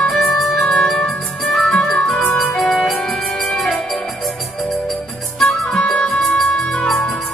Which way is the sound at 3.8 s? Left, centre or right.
Centre.